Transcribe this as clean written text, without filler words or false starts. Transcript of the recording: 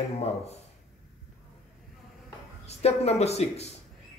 And mouth. Step number 6.